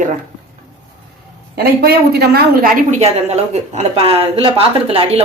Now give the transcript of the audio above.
ஏன்னா இப்போயே ஊற்றிட்டோம்னா உங்களுக்கு அடி பிடிக்காது அந்த அளவுக்கு. அந்த இதில் பாத்திரத்தில் அடியில்.